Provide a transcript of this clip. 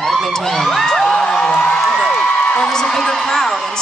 Edmonton, Toronto, Vancouver, there was a bigger crowd. And